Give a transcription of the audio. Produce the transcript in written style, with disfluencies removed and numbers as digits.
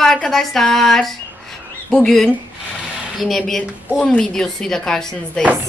Arkadaşlar. Bugün yine bir un videosuyla karşınızdayız.